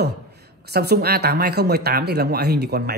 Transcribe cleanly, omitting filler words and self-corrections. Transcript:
Samsung A8 2018 thì là ngoại hình thì còn máy.